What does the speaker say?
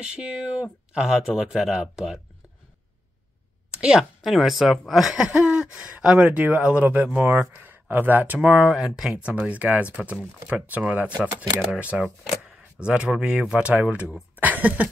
Issue. I'll have to look that up, but yeah. Anyway, so I'm going to do a little bit more of that tomorrow and paint some of these guys, put some of that stuff together. So that will be what I will do.